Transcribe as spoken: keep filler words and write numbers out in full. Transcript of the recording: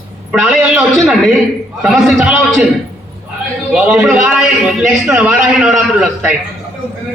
ఇప్పుడు ఆలయంలో వచ్చిందండి సమస్య, చాలా వచ్చింది. ఇప్పుడు వారాహి, నెక్స్ట్ వారాహి నవరాత్రులు వస్తాయి.